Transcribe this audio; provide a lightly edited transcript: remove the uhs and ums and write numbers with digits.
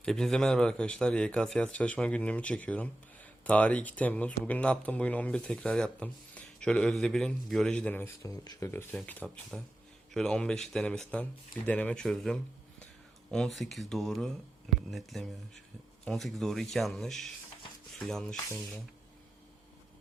Hepinize merhaba arkadaşlar. YKS yaz çalışma günlüğümü çekiyorum. Tarih 2 Temmuz. Bugün ne yaptım? Bugün 11 tekrar yaptım. Şöyle Özdebir'in biyoloji denemesini şöyle göstereyim kitapçıda. Şöyle 15 denemesinden bir deneme çözdüm. 18 doğru, netlemiyor. Şöyle 18 doğru, 2 yanlış. Şu yanlış değil.